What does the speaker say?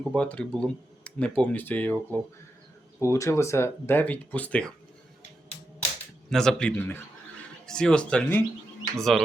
Інкубаторі було, не повністю я його клав. Получилося 9 пустих, незапліднених. Всі остальні зараз.